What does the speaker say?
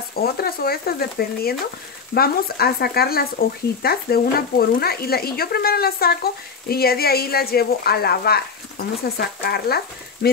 Otras o estas, dependiendo. Vamos a sacar las hojitas de una por una y yo primero las saco y ya de ahí las llevo a lavar. Vamos a sacarlas.